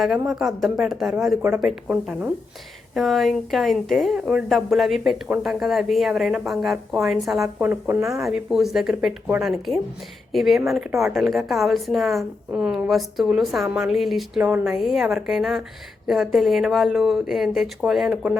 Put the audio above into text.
మాకు అద్దం పెడతారు, అది కూడా పెట్టుకుంటాను. ఇంకా ఇంతే డబ్బులు అవి పెట్టుకుంటాం కదా, అవి ఎవరైనా బంగారు కాయిన్స్ అలా కొనుక్కున్నా అవి పూజ దగ్గర పెట్టుకోవడానికి. ఇవే మనకి టోటల్గా కావాల్సిన వస్తువులు సామాన్లు ఈ లిస్ట్లో ఉన్నాయి. ఎవరికైనా తెలియని వాళ్ళు ఏం తెచ్చుకోవాలి అనుకున్న.